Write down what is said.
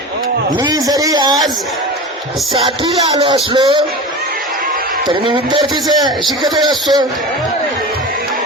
मी जरी आज 60ला आलो असलो तरी मी विद्यार्थीच आहे, शिकतच असतो.